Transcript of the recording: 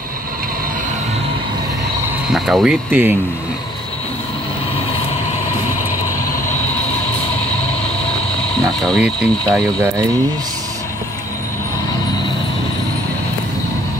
Nakawiting. Nakawiting tayo guys.